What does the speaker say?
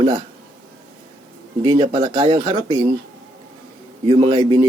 Na. Hindi niya pala kayang harapin yung mga.